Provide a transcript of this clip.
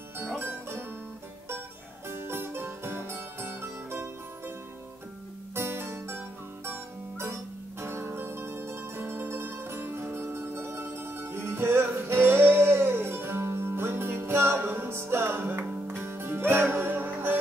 You yell, hey, when you're going star. You better.